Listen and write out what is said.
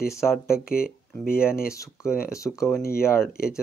60% बियाणे सुकवणी यार्ड याच्या.